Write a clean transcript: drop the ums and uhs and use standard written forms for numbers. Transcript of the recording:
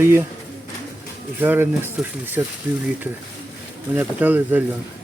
Є жарене 160 пів літра. Мене питали за льон.